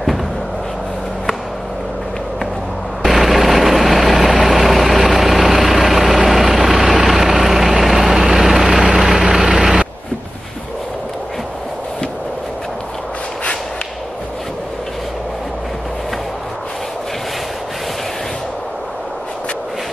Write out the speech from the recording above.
(no speech)